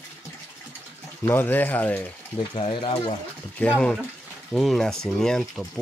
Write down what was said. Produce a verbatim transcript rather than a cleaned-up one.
No deja de, de caer agua, porque es un, un nacimiento.